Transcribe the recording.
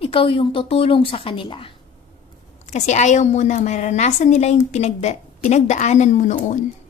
Ikaw yung tutulong sa kanila. Kasi ayaw mo na maranasan nila yung pinagdaanan mo noon.